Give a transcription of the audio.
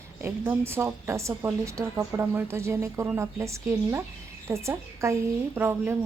एकदम सॉफ्ट असं पॉलिस्टर कपडा मिळतो, जेणेकरून आपल्या स्किनला त्याचा काहीही प्रॉब्लेम.